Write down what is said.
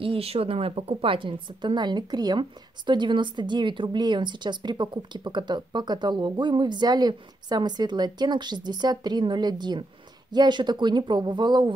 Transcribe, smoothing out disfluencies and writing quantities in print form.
И еще одна моя покупательница, тональный крем, 199 рублей он сейчас при покупке по каталогу. И мы взяли самый светлый оттенок 6301. Я еще такой не пробовала, у